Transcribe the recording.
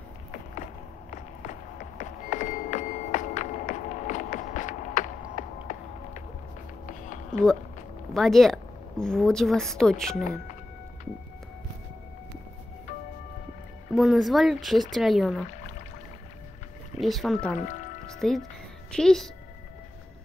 Воде Владивосточная. Его назвали в честь района. Есть фонтан. Стоит в честь.